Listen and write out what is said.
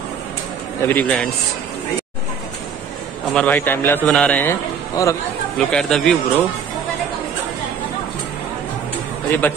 Every brands. अमर भाई time lapse बना रहे हैं और अभी look at the view bro. और ये बच्चे।